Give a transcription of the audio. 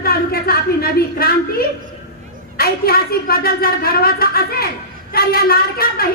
तालुक्याचा आपली नवी क्रांती, ऐतिहासिक बदल जर घडवायचा असेल तर या लाडक्या बहीण.